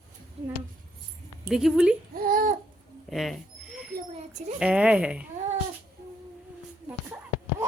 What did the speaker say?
না। দেখি বুলি। হ্যাঁ। খুলে পড়ে যাচ্ছে রে। হ্যাঁ হ্যাঁ। দেখো।